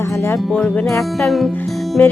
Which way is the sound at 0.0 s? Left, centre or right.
Left.